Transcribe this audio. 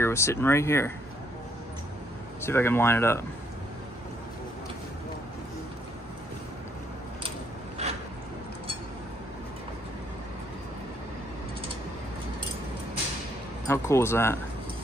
It was sitting right here. See if I can line it up. How cool is that?